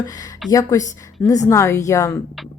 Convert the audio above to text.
Якось не знаю я.